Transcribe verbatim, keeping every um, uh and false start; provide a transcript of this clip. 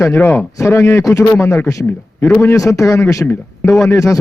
아니라 사랑의 구주로 만날 것입니다. 여러분이 선택하는 것입니다. 너와 내 자손.